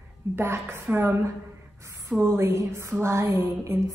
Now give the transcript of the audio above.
Back from fully flying in